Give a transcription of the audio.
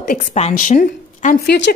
Expansion and future.